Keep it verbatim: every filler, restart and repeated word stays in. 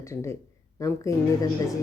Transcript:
നമുക്ക് ഇനി ഇതെന്താ ചെയ്യുക?